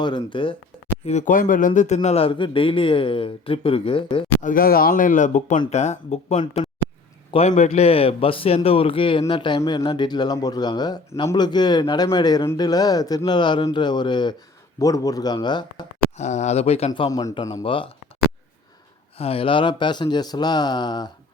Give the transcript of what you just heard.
இருந்து. இது கோயம்பேடுலேருந்து திருநள்ளாறுக்கு daily trip இருக்குது. அதுக்காக ஆன்லைனில் புக் பண்ணிட்டேன். புக் பண்ணிட்டு கோயம்பேட்டிலே பஸ் எந்த ஊருக்கு, என்ன டைமு, என்ன டீட்டெயில் எல்லாம் போட்டிருக்காங்க. நம்மளுக்கு நடைமேடை 2ல் திருநள்ளாறுன்ற ஒரு போர்டு போட்டிருக்காங்க. அதை போய் கன்ஃபார்ம் பண்ணிட்டோம் நம்ம. எல்லோரும் பேசஞ்சர்ஸ்லாம்.